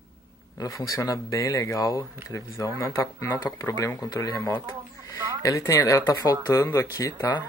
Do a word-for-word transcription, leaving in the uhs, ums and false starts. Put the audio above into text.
Ela funciona bem legal, a televisão. Não tá, não tá com problema o controle remoto. Ele tem, ela tá faltando aqui, tá?